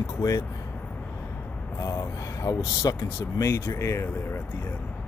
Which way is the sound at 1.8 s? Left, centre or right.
Left.